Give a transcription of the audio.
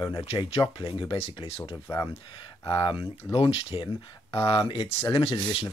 Owner Jay Jopling, who basically sort of launched him. It's a limited edition, of